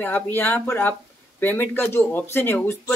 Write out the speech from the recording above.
आप यहाँ पर आप पेमेंट का जो ऑप्शन है उस पर।